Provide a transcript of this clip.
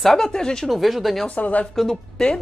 Sabe até a gente não veja o Daniel Salazar ficando pé.